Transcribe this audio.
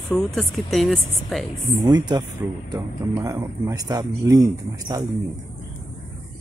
Frutas que tem nesses pés. Muita fruta, mas tá lindo, mas tá lindo.